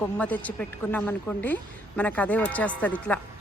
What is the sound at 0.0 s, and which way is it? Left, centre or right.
A woman's voice, centre.